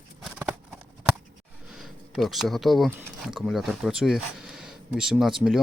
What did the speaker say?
Так, все готово. Акумулятор працює. 18 мільйонів.